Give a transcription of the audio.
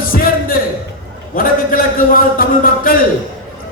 சேர்ந்து வடக்கு கிழக்கு வாழ் தமிழ் மக்கள்.